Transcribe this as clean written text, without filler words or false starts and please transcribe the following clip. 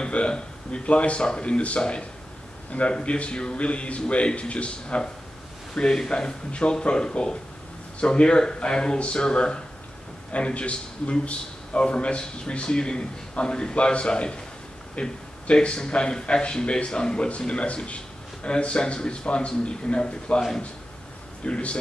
Of a reply socket in the side, and that gives you a really easy way to just create a kind of control protocol. So here I have a little server, and it just loops over messages receiving on the reply side. It takes some kind of action based on what's in the message, and then sends a response, and you can have the client do the same.